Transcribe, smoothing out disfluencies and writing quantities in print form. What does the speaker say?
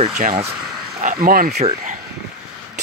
Channels monitored.